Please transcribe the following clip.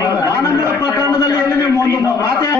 ವಾಹನಗಳ ಪ್ರಕರಣದಲ್ಲಿ ಎಲ್ಲಿ ನೀವು ಒಂದು ಮಾತೇ.